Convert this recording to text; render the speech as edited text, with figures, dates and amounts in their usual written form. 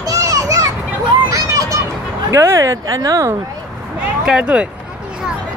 Good, I know. Gotta do it.